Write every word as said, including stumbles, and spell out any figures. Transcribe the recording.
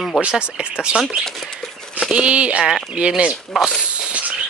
Bolsas, estas son. Y ah, vienen dos.